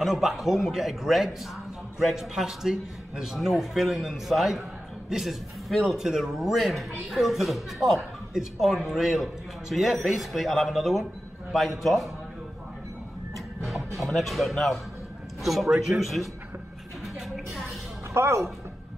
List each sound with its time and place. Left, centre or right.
0.0 s a man's voice: centre
13.7 s a man's voice: centre
18.1 s speech: right